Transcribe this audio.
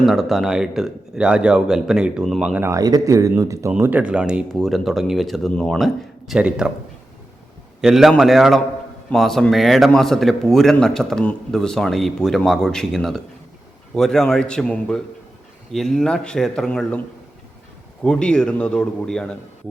നടത്താനായിട്ട് രാജാവ് കൽപ്പനയിട്ടു എന്നും അങ്ങനെ 1798 ഈ പൂരം തുടങ്ങി വെച്ചതെന്നുമാണ് ചരിത്രം. എല്ലാ മലയാള മാസം മേടമാസത്തിലെ പൂരം നക്ഷത്രം ദിവസമാണ് ഈ പൂരം ആഘോഷിക്കുന്നത്. ഒരാഴ്ച മുമ്പ് എല്ലാ ക്ഷേത്രങ്ങളിലും കൊടിയേറുന്നതോടുകൂടിയാണ്.